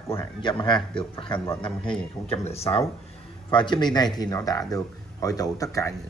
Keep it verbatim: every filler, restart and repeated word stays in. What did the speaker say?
Của hãng Yamaha, được phát hành vào năm hai nghìn không trăm lẻ sáu. Và chiếc ly này thì nó đã được hội tụ tất cả những